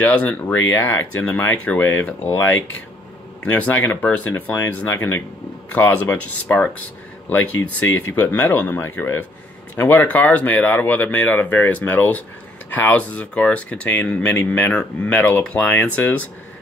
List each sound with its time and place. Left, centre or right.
0.0 s speech: centre
3.4 s speech: centre